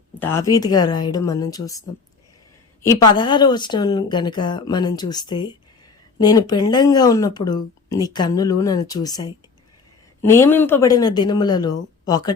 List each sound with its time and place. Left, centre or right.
0.2 s speech: centre
2.8 s speech: centre